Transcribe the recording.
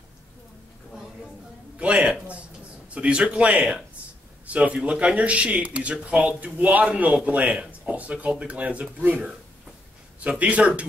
Glands. So these are glands. So if you look on your sheet, these are called duodenal glands, also called the glands of Brunner. So if these are